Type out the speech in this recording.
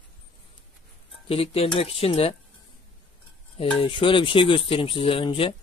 Delik delmek için de şöyle bir şey göstereyim size önce.